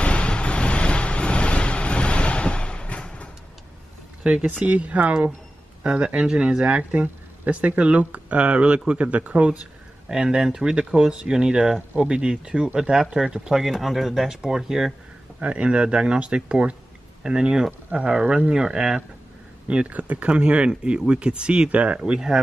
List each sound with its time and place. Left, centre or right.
0.0 s vehicle: centre
4.2 s speech: right
15.4 s speech: right